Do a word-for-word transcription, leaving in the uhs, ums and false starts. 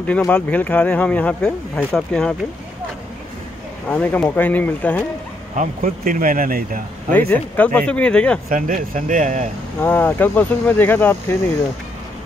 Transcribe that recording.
दिनों बाद भेल खा रहे हैं हम यहाँ पे, भाई साहब के यहाँ पे। आने का मौका ही नहीं मिलता है। हम खुद तीन महीना नहीं था। नहीं थे? कल परसों भी नहीं थे क्या? संडे संडे आया है। हाँ, कल परसों भी मैं देखा था, आप थे नहीं इधर।